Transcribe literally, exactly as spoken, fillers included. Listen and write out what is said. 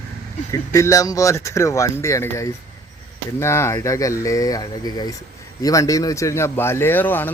കിട്ടില്ല പോലത്തെ ഒരു വണ്ടിയാണ് ഗൈസ്. എന്നാ അഴകല്ലേ അഴക് ഗൈസ്. ഈ വണ്ടി എന്ന് വെച്ച് കഴിഞ്ഞാൽ ബലേറോ ആണ്.